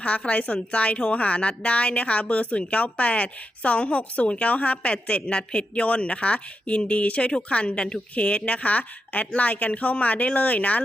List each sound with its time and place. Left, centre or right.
0.3 s a woman's voice: left